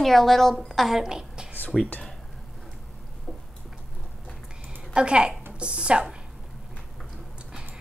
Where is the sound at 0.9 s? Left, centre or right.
Centre.